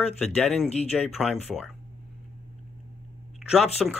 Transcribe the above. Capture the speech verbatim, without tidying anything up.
The Denon D J Prime four. Drop some